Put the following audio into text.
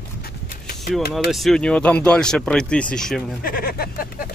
Все, надо сегодня вот там дальше пройтись еще, блин.